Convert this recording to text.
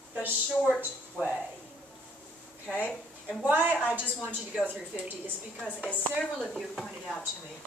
The short way. Okay? And why I just want you to go through 50 is because, as several of you have pointed out to me,